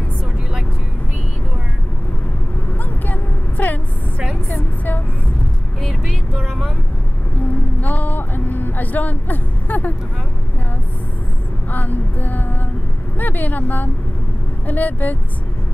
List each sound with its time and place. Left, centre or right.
2.8 s a sound: left
5.8 s music: centre
7.8 s music: left
11.7 s vehicle: left
14.7 s speech: left